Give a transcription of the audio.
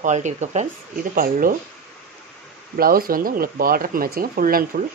Quality இருக்குது friends. இது பல்லு. ப்ளவுஸ் வந்து உங்களுக்கு பார்டருக்கு matching full and full.